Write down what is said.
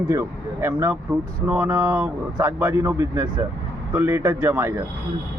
થયો. એમના ફ્રૂટ્સનો અને શાકભાજીનો બિઝનેસ છે, તો લેટ જ જમાય છે.